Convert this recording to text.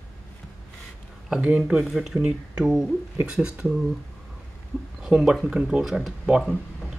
Again, to exit, you need to access the home button controls at the bottom.